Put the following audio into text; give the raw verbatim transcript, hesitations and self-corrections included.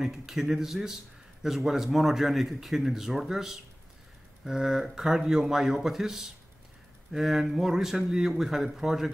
Kidney disease, as well as monogenic kidney disorders, uh, cardiomyopathies, and more recently we had a project.